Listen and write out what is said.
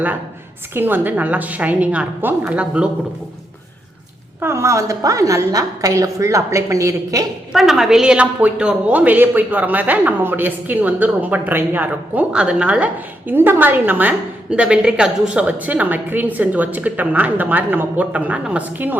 நல்லா ஸ்கின் வந்து நல்லா ஷைனிங்காக இருக்கும், நல்லா க்ளோ கொடுக்கும். இப்போ அம்மா வந்துப்பா நல்லா கையில் ஃபுல்லாக அப்ளை பண்ணியிருக்கேன். இப்போ நம்ம வெளியெல்லாம் போயிட்டு வருவோம். வெளியே போயிட்டு வர மாதிரி தான் நம்மளுடைய ஸ்கின் வந்து ரொம்ப ட்ரையாக இருக்கும். அதனால் இந்த மாதிரி நம்ம இந்த வெள்ளரிக்காய் ஜூஸை வச்சு நம்ம க்ரீம் செஞ்சு வச்சுக்கிட்டோம்னா, இந்த மாதிரி நம்ம போட்டோம்னா நம்ம ஸ்கின்.